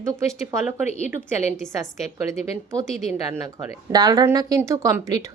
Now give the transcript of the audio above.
Facebook পেজটি follow করে YouTube চ্যানেলটি সাবস্ক্রাইব করে দিবেন। প্রতিদিন রান্নাঘরে ডাল রান্না কিন্তু কমপ্লিট।